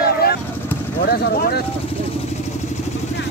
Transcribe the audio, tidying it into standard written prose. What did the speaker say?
ବଢ଼ିଆ ସାର୍, ବଢ଼ିଆ।